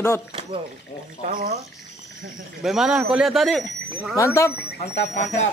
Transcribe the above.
Dot. Bagaimana kau lihat tadi? Mantap? Mantap, mantap.